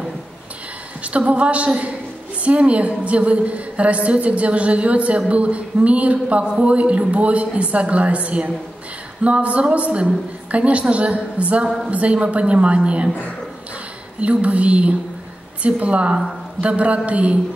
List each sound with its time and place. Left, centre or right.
1.0 s a woman's voice: right
14.2 s a woman's voice: right